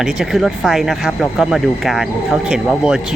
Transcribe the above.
ก่อนที่จะขึ้นรถไฟนะครับ เราก็มาดูกันเขาเขียนว่า